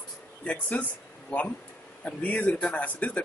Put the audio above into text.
X is 1 and V is written as it is. That